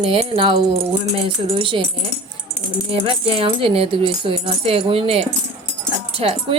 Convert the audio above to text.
နဲ့နောက်ဝင်မယ်ဆိုလို့ရှိရင်လည်း နယ်ဘက်ပြန်ရောင်းချင်တဲ့သူတွေဆိုရင်တော့10ကွင်းနဲ့အထက်ကွင်း။